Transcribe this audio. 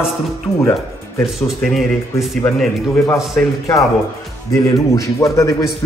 La struttura per sostenere questi pannelli, dove passa il cavo delle luci. Guardate questo